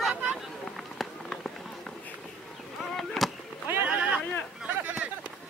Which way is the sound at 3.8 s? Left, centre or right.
Right.